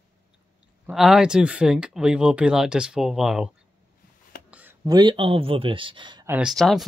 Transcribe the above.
I do think we will be like this for a while. We are rubbish, and it's time for